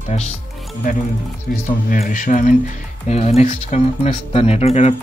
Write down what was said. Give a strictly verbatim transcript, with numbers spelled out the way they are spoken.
That's that will resolve your issue. I mean, uh, next coming up next, the network adapter.